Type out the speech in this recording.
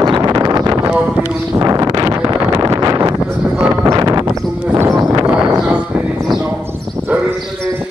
Dumnezeu.